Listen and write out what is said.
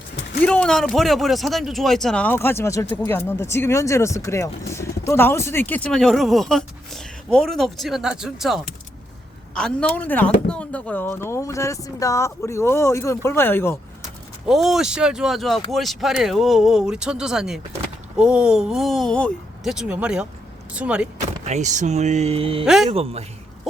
1호 나는 버려 버려. 사장님도 좋아했잖아. 아, 가지마. 절대 고기 안 나온다. 지금 현재로서 그래요. 또 나올 수도 있겠지만 여러분 월은 없지만 나 준척 안 나오는 데는 안 나온다고요. 너무 잘했습니다. 우리 오 이건 얼마요 이거? 오 씨알 좋아 좋아. 9월 18일. 오 우리 천조사님. 오 대충 몇 마리요? 20마리? 아니, 27마리.